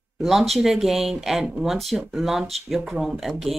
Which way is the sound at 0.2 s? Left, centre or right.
Centre.